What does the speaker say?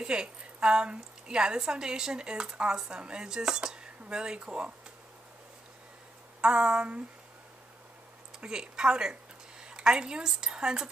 Okay, yeah, this foundation is awesome. It's just really cool. Okay, powder. I've used tons of